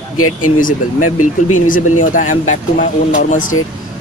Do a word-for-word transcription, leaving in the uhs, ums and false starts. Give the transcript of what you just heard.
Get invisible. मैं बिल्कुल भी इनविजिबल नहीं होता। I am back to my own normal state.